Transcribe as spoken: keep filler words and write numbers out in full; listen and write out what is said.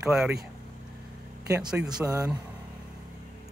Cloudy. Can't see the sun.